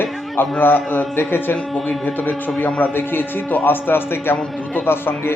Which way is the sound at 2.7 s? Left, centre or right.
Left.